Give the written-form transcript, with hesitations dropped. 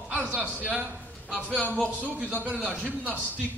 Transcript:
Alsacien a fait un morceau qu'ils appellent la gymnastique.